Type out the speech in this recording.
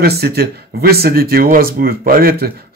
Вырастите, высадите, и у вас будет, поверьте,